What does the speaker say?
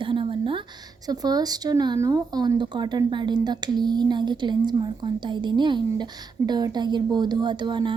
ವಿಧಾನವನ್ನು. So first ನಾನು ಒಂದು ಕಾಟನ್ ಪ್ಯಾಡಿಂದ ಕ್ಲೀನಾಗಿ ಕ್ಲೆನ್ಸ್ ಮಾಡ್ಕೊತಾ ಇದ್ದೀನಿ. ಆ್ಯಂಡ್ ಡರ್ಟ್ ಆಗಿರ್ಬೋದು ಅಥವಾ.